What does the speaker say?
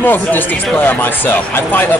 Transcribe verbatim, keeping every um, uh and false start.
More of a distance player myself. I fight.